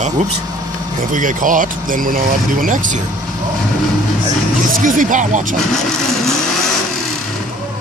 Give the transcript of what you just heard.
Oops. If we get caught, then we're not allowed to do one next year. Excuse me, Pat, watch out.